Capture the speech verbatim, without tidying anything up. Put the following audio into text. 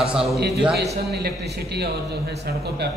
साल हो किया। एजुकेशन, इलेक्ट्रिसिटी और जो है सड़कों पे।